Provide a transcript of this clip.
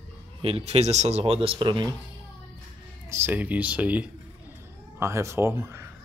Ele que fez essas rodas pra mim. Serviço aí, a reforma.